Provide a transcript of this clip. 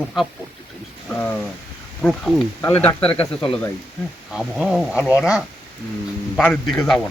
প্রভাব পড়তেছে, বুঝছো? প্রভাব। তাহলে ডাক্তারের কাছে চলো যাই। আবহাওয়া ভালো না, বাড়ির দিকে যাবো।